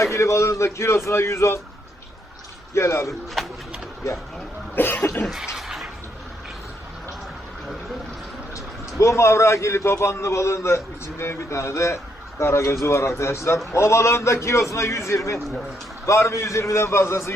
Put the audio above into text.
Mavragili balığın da kilosuna 110. Gel abi. Gel. Bu mavragili topanlı balığın da içinde bir tane de kara gözü var arkadaşlar. O balığın da kilosuna 120. Var mı 120'den fazlası?